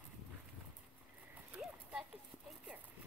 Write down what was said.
She is such a stinker.